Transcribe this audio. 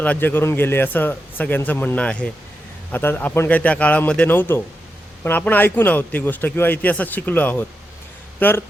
राज्य करून गेले असं सगळ्यांचं म्हणणं आहे. आता आपण काही त्या काळामध्ये नव्हतो, पण आपण ऐकून आहोत ती गोष्ट किंवा इतिहासात शिकलो आहोत. तर.